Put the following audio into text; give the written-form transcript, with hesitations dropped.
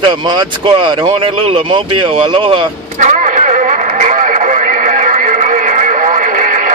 Mod Squad, Honolulu, Mobile, aloha.